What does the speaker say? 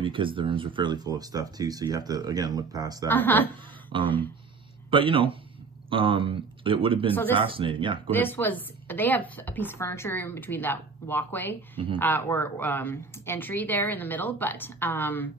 Because the rooms are fairly full of stuff too, so you have to, again, look past that. But you know, it would have been fascinating. Yeah, go ahead. They have a piece of furniture in between that walkway or entry there in the middle, but.